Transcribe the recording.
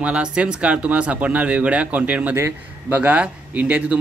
तुम्हाला same car तुम्हाला सापडणार वेगवेगळ्या कॉन्टेंटमध्ये. बघा, इंडियातील.